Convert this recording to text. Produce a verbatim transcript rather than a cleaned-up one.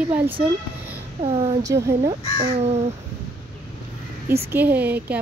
Balsam जो है ना इसके है क्या।